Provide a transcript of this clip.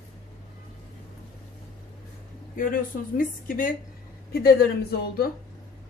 Görüyorsunuz mis gibi pidelerimiz oldu.